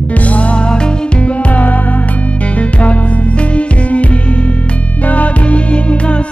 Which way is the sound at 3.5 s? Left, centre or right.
Left.